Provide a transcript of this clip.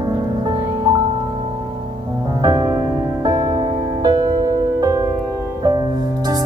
Just